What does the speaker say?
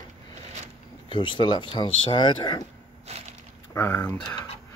Goes to the left hand side, and